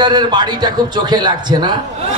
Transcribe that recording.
বাড়িটা খুব চোখে লাগছে না?